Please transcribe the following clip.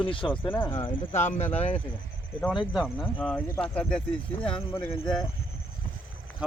সহজ, তাই না? হ্যাঁ, এটা দাম মেলা হয়ে গেছে। এটা অনেক দাম না? হ্যাঁ, এই যে বাচ্চা দিয়েছি, এখন মনে করেন যে।